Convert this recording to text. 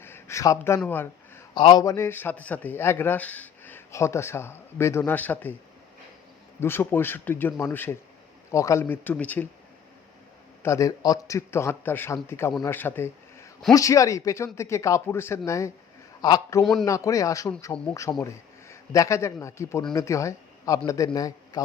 সাবধান হওয়ার আহ্বানের সাথে সাথে একরাশ হতাশা বেদনার সাথে 265 জন মানুষের অকাল মৃত্যু মিছিল, তাদের অতৃপ্ত আত্মার শান্তি কামনার সাথে হুঁশিয়ারি, পেছন থেকে কাপুরুষের ন্যায় আক্রমণ না করে আসুন সম্মুখ সমরে, দেখা যাক না কি পরিণতি হয় আপনাদের ন্যায়।